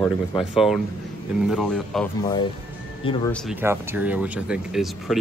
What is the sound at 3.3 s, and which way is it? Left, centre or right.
Speech, centre.